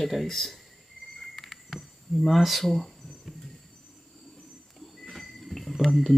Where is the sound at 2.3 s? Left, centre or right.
Centre.